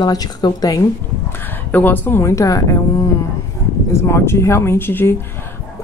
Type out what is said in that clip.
Da Latika que eu tenho. Eu gosto muito, é um esmalte realmente de